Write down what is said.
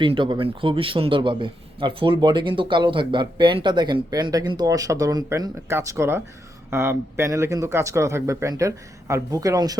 প্রিন্টও পাবেন খুবই সুন্দরভাবে। আর ফুল বডি কিন্তু কালো থাকবে। আর প্যান্টটা দেখেন, প্যান্টটা কিন্তু অসাধারণ প্যান্ট, কাজ করা, প্যানেলে কিন্তু কাজ করা থাকবে প্যান্টের। আর বুকের অংশ।